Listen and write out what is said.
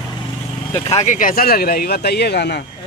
तो खा के कैसा लग रहा है ये बताइएगा ना।